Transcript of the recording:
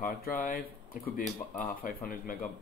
Hard drive. It could be 500